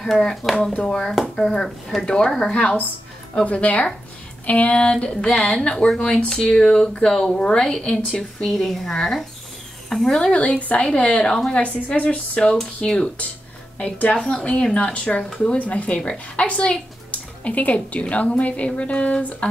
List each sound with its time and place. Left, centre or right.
0.0 s speech: centre
3.4 s a woman's voice: left
8.5 s a woman's voice: centre
15.5 s a woman's voice: left